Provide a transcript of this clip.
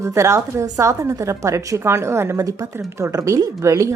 தராதர சாதனதர பரீட்சைக்கான அனுமதி பத்திரம் தொடர்பில்.